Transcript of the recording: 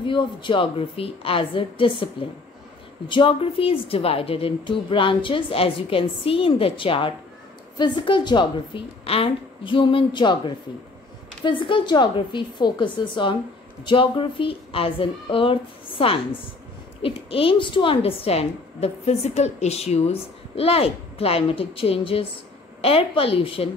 View of geography as a discipline. Geography is divided in two branches, as you can see in the chart, physical geography and human geography. Physical geography focuses on geography as an earth science. It aims to understand the physical issues like climatic changes, air pollution.